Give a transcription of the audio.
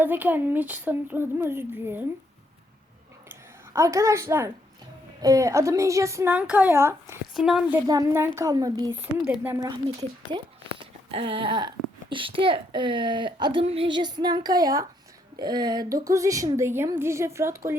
Arada kendimi hiç tanıtmadım, özür dilerim. Arkadaşlar, adım Heja Sinan Kaya. Sinan dedemden kalma bir isim. Dedem rahmet etti. İşte adım Heja Sinan Kaya. 9 yaşındayım. Dicle Fırat Koleji.